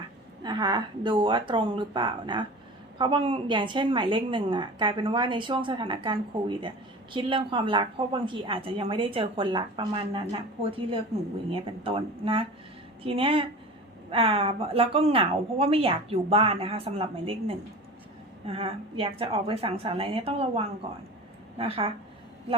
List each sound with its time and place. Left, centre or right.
0.4 s a woman's voice: centre
18.4 s a woman's voice: right